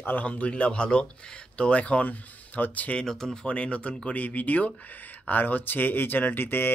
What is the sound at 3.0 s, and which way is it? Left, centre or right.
Speech, centre.